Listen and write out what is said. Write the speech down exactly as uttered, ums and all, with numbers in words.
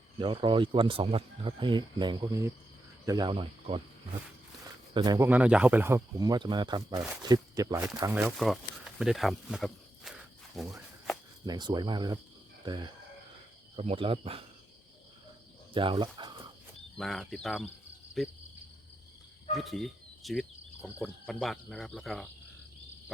เดี๋ยวรออีกวันสองวันนะครับ ให้แหนงพวกนี้ ยาวๆหน่อยก่อนนะครับ แต่แหนงพวกนั้นยาวไปแล้วผมว่าจะมาทำแบบคลิปเก็บหลายครั้งแล้วก็ไม่ได้ทำนะครับ โอ้ย แหนงสวยมากเลยครับ แต่ ก็หมดแล้วครับ ยาวละ มาติดตามคลิป วิถีชีวิตของคนบ้านๆนะครับ แล้วก็